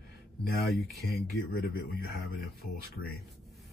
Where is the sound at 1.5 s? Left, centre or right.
Left.